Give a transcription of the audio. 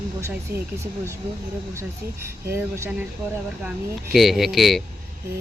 বসাইছি, হে কিছু বসবো, হেরে বসাইছি। হে বসানোর পর আবার আমি কে হে কে? হে।